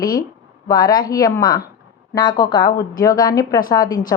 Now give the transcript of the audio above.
వారాహి అమ్మ, నాకొక ఉద్యోగాన్ని ప్రసాదించ.